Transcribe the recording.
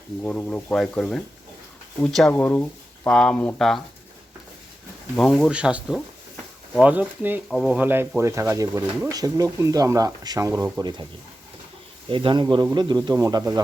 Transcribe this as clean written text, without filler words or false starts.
গরুগুলো ক্রয় করবেন। উঁচা গরু, পা মোটা, ভঙ্গুর স্বাস্থ্য, অযত্নে অবহেলায় পড়ে থাকা যে গরুগুলো, সেগুলো কিন্তু আমরা সংগ্রহ করে থাকি। এই ধরনের গরুগুলো দ্রুত মোটা তাজা।